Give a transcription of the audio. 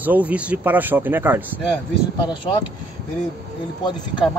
Ou vício de para-choque, né, Carlos? É, vício de para-choque, ele pode ficar